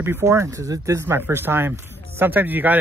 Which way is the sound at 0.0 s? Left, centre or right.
Centre.